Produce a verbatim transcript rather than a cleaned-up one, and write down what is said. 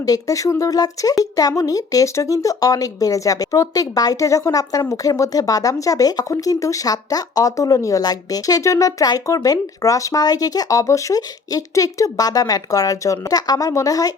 দেখতে সুন্দর লাগছে, ঠিক তেমনই টেস্টও কিন্তু অনেক বেড়ে যাবে। প্রত্যেক বাইটে যখন আপনার মুখের মধ্যে বাদাম যাবে তখন কিন্তু স্বাদটা অতুলনীয় লাগবে। সেজন্য ট্রাই করবেন রসমালাই কেকে অবশ্যই একটু একটু বাদাম অ্যাড করার জন্য। এটা আমার মনে হয়।